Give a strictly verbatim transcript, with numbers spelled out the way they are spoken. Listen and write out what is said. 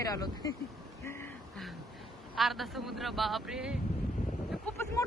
आलो. अर्धा समुद्र, बापरे, हे खूपच मोठं.